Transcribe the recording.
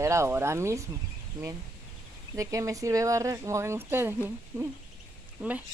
Ahora mismo, miren. ¿De qué me sirve barrer? Como ven ustedes, miren, miren. ¿Ve?